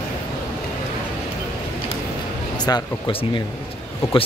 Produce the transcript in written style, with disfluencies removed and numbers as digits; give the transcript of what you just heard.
Sir ఒక question మీరు ఒక క్వశ్చన్.